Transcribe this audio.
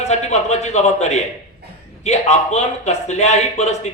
साठी महत्वाची जबाबदारी आहे की आपण कसल्याही परिस्थितीत.